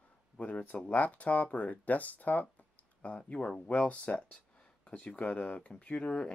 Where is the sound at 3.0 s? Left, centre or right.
Left.